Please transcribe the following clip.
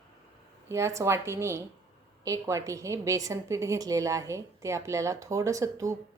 याच वाटीने एक वाटी हे बेसन पीठ घेतलेलं आहे. ते आपल्याला थोडंसं तूप.